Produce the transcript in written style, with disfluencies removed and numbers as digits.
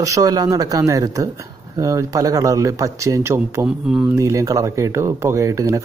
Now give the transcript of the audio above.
Show എല്ലാം നടക്കാൻ നേരത്ത് പല കളറിൽ പച്ചയും ചുവപ്പും നീലയും കളറൊക്കെ ആയിട്ട് പുകയായിട്ട് ഇങ്ങനെ.